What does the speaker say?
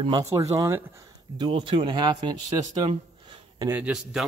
Mufflers on it, dual 2.5-inch system, and it just dumps.